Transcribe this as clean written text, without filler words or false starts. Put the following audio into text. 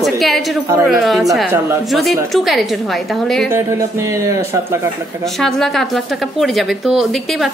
ক্যারেটের উপর। আচ্ছা, যদি 2 ক্যারেটের হয় তাহলে 2 ক্যারেট হলে আপনি 7 লাখ 8 লাখ টাকা, 7 লাখ 8 লাখ টাকা পড়ে যাবে। তো দেখতেই পাচ্ছেন।